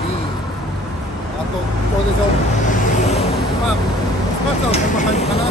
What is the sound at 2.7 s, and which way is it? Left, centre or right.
Vehicle, centre.